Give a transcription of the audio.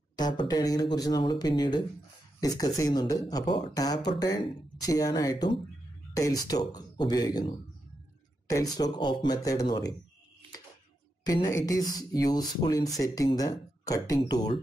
Taper ടേണിങ്ങിനെ കുറിച്ച് നമ്മൾ പിന്നീട് ഡിസ്കസ് ചെയ്യുന്നുണ്ട്. അപ്പോൾ ടാപ്പർ ടേൺ ചെയ്യാനായിട്ടും ടെയിൽ സ്റ്റോക്ക് ഉപയോഗിക്കുന്നു. Tail stock of method എന്ന് പറയും. പിന്നെ it is useful in setting the cutting tool.